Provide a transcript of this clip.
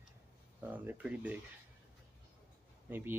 They're pretty big. Maybe